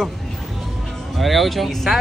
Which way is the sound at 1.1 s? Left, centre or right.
Centre.